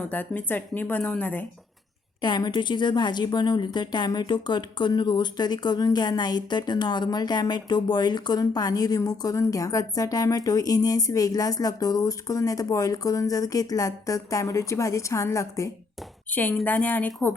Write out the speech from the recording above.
बनवतात, मी चटणी बनवणार आहे. टॅमॅटोची जर भाजी बनवली तर टॅमॅटो कट करून रोस्ट तरी करून घ्या, नाही तर normal tomato boil करून पाणी रिमूव्ह करून घ्या. कच्चा टॅमॅटो इन्हेन्स वेगळाच लागतो. रोस्ट करून नाही तर बॉईल करून जर घेतलात तर टॅमॅटोची भाजी छान लागते. शेंगदाणे आणि खोबरे.